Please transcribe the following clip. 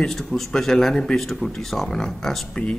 Page တခု special landing page တခုတည်ဆောက်မယ်နော်။ SP.